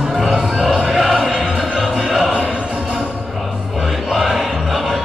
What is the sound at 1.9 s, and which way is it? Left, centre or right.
Music, centre.